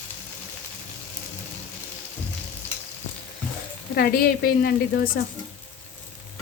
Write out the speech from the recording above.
Ready అయిపోయిందండి దోశ.